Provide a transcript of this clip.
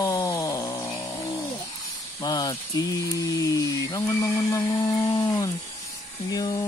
Mati. Bangun, bangun, bangun. Yo.